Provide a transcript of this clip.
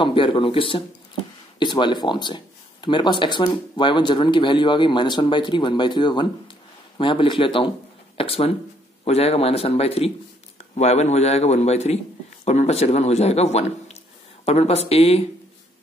Compare करूँ किससे, इस वाले फॉर्म से। तो मेरे पास x1 y1 z1 की वैल्यू आ गई -1/3, 1/3 और 1। मैं यहाँ पे लिख लेता हूँ x1 हो जाएगा -1/3, y1 हो जाएगा 1/3 और मेरे पास z1 हो जाएगा 1। और मेरे पास a।